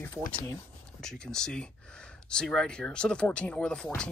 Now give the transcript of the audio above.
14, which you can see right here. So the 14 or the 14.